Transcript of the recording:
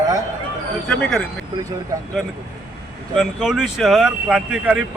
मी करेन. कणकवली शहर क्रांतिकारी.